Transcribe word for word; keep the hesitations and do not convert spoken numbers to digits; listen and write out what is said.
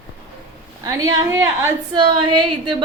आणि आहे आज आहे इथे.